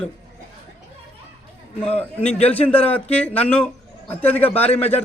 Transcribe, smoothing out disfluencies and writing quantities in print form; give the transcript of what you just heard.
నేను గెలిచిన తర్వాతకి నన్ను అత్యధిక భారీ మెజార్టీ.